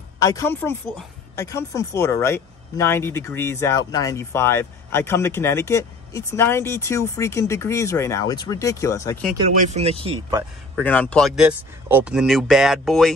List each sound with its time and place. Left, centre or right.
0.2 s speech: centre
9.6 s speech: centre
10.8 s speech: centre